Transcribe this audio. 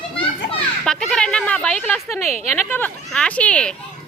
పక్కకి రండి అమ్మా, బైకులు వస్తున్నాయి వెనక. ఆషి.